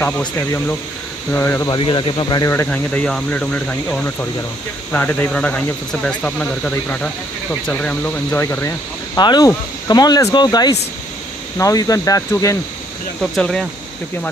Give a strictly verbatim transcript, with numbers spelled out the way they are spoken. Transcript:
कहाँ पहुँचते हैं अभी हम लोग, या तो भाभी के जाके अपना पराठे वराठे खाएंगे, दही आमलेट उमलेट खाएंगे, ऑमलेट सॉरी कह रहा हूँ, पराठे दही पराठा खाएंगे। सबसे बेस्ट था अपना घर का दही पराठा। तो अब चल रहे हैं हम लोग, एंजॉय कर रहे हैं। आड़ू come on let's go guys, now you can back to again. तो अब चल रहे हैं क्योंकि हम।